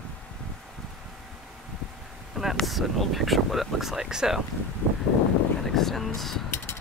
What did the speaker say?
And that's an old picture of what it looks like. So that extends.